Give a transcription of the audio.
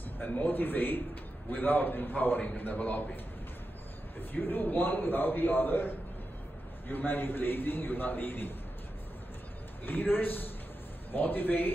And motivate without empowering and developing. If you do one without the other, you're manipulating, you're not leading. Leaders motivate.